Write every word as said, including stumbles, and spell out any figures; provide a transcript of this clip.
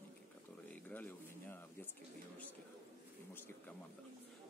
Которые играли у меня в детских и юношеских и мужских командах.